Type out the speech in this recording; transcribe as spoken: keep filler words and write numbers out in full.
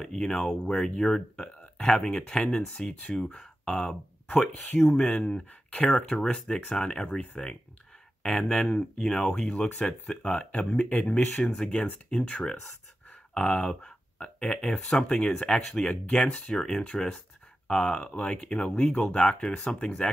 You know, where you're uh, having a tendency to uh, put human characteristics on everything. And then, you know, he looks at uh, admissions against interest. Uh, if something is actually against your interest, uh, like in a legal doctrine, if something's